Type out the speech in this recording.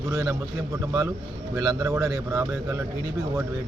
గురైన ముస్లిం కుటుంబాలు వీళ్ళందరూ కూడా రేపు రాబోయే కాలంలో టీడీపీకి ఓటు వేయడం.